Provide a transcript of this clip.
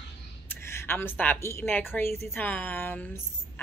I'm gonna stop eating at crazy times.